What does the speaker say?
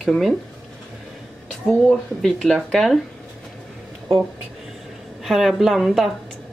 Kummin. 2 vitlökar. Och här har jag blandat.